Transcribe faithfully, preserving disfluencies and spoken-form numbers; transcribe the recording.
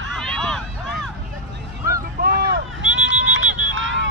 Flip the ball.